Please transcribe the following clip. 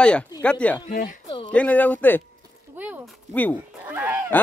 Vaya, Katia, ¿quién le da a usted? Wiwo. Wiwo.